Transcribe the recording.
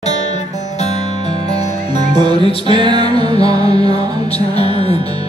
But it's been a long, long time.